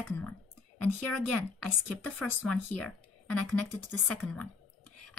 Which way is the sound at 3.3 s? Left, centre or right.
Left.